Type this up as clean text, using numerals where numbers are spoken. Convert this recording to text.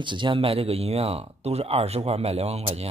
之前卖这个银元啊，都是20块卖2万块钱。